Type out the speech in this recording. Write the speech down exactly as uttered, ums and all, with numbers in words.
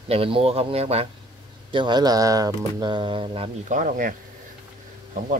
Này mình mua không nha các bạn, chứ không phải là mình làm gì có đâu nha, không có.